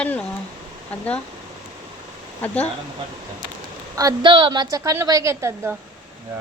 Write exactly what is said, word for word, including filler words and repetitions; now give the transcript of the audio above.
కన్ను అద్దో అద్దో అద్దో మచ్చ కన్ను పైకెత్తద్దో.